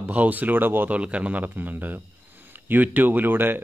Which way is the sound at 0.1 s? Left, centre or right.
Right.